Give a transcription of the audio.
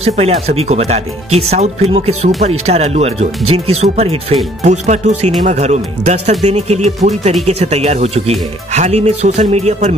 सबसे पहले आप सभी को बता दें कि साउथ फिल्मों के सुपर स्टार अल्लू अर्जुन, जिनकी super hit film Pushpa 2 cinema घरों में दस्तक देने के लिए पूरी तरीके से तैयार हो चुकी है, हाल ही में सोशल मीडिया पर।